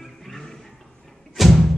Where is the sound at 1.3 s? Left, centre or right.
Centre.